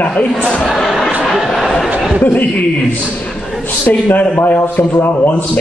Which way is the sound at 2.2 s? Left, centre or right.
Left.